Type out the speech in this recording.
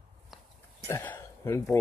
And